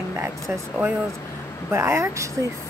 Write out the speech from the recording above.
The excess oils, but I actually